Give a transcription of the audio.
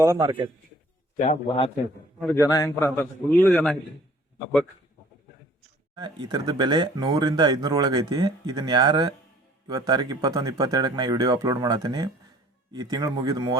Market. ನೋಡಿ, ಜನ ಹೆಂಗ್ ಬರತ್ತಾರ, ಫುಲ್ ಜನ ಐತಿ ಹಬ್ಬಕ್ಕೆ. ಈ ಥರದ ಬೆಲೆ 100ರಿಂದ 500 ಒಳಗೆ ಐತಿ. ಇದನ್ನ ಯಾರು ಇವತ್ತು ತಾರೀಕು 21, 22ಕ್ಕೆ ನಾ ವಿಡಿಯೋ ಅಪ್ಲೋಡ್ ಮಾಡತ್ತೀನಿ. ಈ ತಿಂಗಳು ಮುಗಿದು.